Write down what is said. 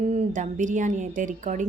దమ్ బిర్యానీ అయితే రికార్డింగ్.